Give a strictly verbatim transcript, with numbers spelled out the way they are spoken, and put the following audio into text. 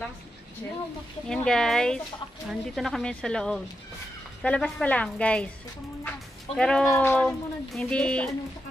Yan guys. Andito na kami sa loob. Sa labas pa lang, guys. Pero hindi.